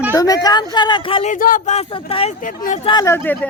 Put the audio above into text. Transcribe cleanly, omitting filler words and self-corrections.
तुम्ही काम करा, खाली झोप असं ताईच तिथनं चालवते ते.